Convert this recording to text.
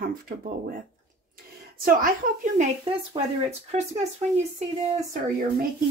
Comfortable with. So I hope you make this, whether it's Christmas when you see this or you're making